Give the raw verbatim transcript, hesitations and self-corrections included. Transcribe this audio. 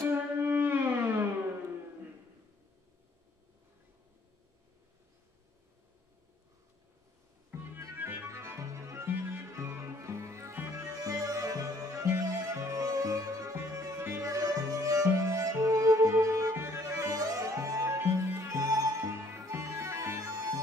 (no speech)